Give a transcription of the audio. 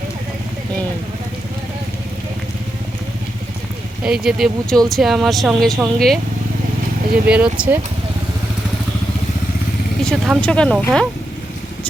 এই যে দেবু চলছে আমার সঙ্গে সঙ্গে, এই যে বেরোচ্ছে। কিছু থামছো কেন? হ্যাঁ।